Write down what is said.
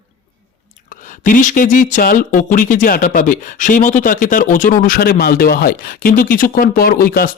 30 KG চাল ও 20 KG আটা পাবে। সেই মতো তাকে তার ওজন অনুসারে মাল দেওয়া হয়। কিন্তু কিছুক্ষণ পর ওই।